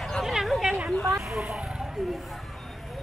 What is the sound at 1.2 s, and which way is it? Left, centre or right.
Vehicle, centre.